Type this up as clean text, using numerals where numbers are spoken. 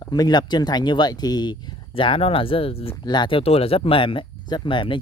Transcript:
Minh Lập Chơn Thành như vậy thì giá nó là theo tôi là rất mềm đấy, rất mềm đấy.